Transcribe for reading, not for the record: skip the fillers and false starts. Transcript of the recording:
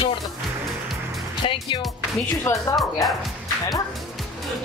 छोड़ दो, thank you. Meesho समझदार हो गया है ना।